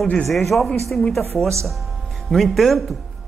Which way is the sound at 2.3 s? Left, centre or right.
Centre.